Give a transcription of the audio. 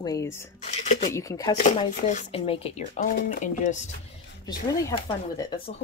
Ways that you can customize this and make it your own and just really have fun with it. That's the whole